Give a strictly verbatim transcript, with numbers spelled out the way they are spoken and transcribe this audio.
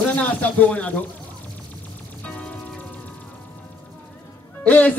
Una not stop doing that, though.